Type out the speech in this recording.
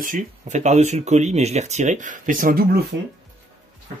En fait, par-dessus le colis, mais je l'ai retiré. En fait, c'est un double fond.